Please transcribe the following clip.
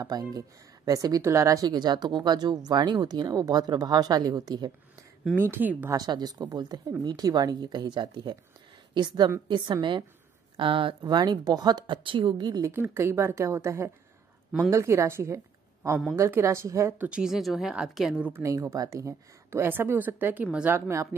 पाएंगे। वैसे भी तुला राशि के जातकों का जो वाणी होती है ना, वो बहुत प्रभावशाली होती है। मीठी भाषा जिसको बोलते हैं, मीठी वाणी ये कही जाती है। इस समय वाणी बहुत अच्छी होगी, लेकिन कई बार क्या होता है, मंगल की राशि है और मंगल की राशि है तो चीज़ें जो हैं आपके अनुरूप नहीं हो पाती हैं। तो ऐसा भी हो सकता है कि मजाक में आपने